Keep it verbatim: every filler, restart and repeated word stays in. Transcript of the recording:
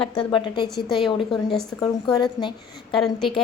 लागतात बटाट्याची, तर एवढी करून जास्त करून करत नाही, कारण ते काय.